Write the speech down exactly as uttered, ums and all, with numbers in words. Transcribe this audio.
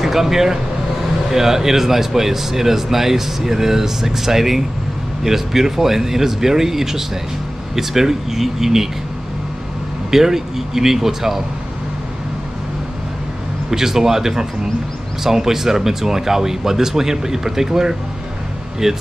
Can come here. Yeah, it is a nice place. It is nice. It is exciting. It is beautiful, and it is very interesting. It's very unique. Very unique hotel, which is a lot different from some places that I've been to in Langkawi. But this one here in particular, it's.